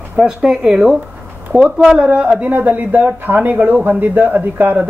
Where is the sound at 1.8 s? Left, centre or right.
Centre.